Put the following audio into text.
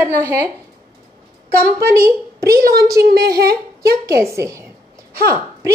करना है company pre launching में है या कैसे है। हाँ, प्री